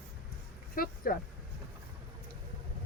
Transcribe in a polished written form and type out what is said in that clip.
Çok güzel.